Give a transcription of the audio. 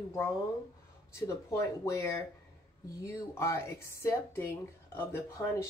Wrong to the point where you are accepting of the punishment.